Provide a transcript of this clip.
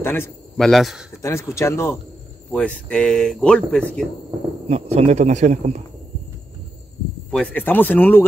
Balazos. Se están escuchando, pues, golpes. No, son detonaciones, compa. Pues estamos en un lugar.